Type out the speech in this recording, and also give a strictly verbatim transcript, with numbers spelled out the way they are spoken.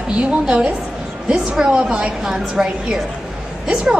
You will notice this row of icons right here. This row